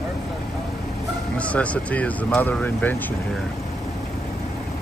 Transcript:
Necessity is the mother of invention here.